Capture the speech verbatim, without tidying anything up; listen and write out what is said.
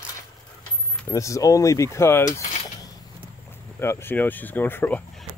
And this is only because, oh, she knows she's going for a walk.